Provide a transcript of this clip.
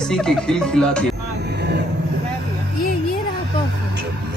के खिलखिलाते। ये रहा पफ।